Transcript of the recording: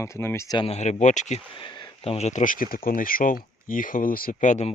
На місця на грибочки. Там вже трошки тако знайшов, їхав велосипедом.